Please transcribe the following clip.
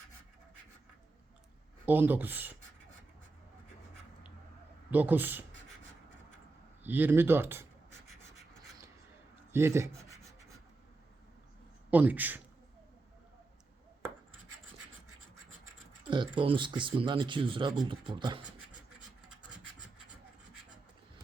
19, 9, 24, 7, 13. Evet, bonus kısmından 200 lira bulduk burada.